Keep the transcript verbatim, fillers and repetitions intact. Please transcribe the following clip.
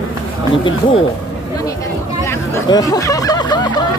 อันนี้เป็นผู้ เออ